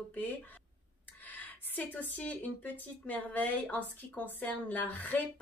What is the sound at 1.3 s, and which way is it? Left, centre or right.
Speech, left.